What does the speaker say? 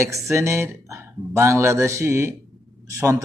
Ek srénir Bangladecí.